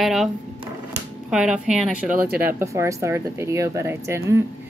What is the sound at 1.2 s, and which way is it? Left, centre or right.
Speech, centre.